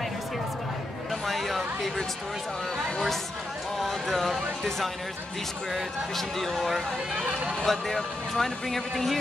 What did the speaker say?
Here as well. One of my favorite stores are, of course, all the designers, Dsquared, Christian Dior, but they're trying to bring everything here.